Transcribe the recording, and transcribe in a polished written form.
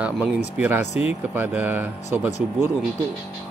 Menginspirasi kepada Sobat Subur untuk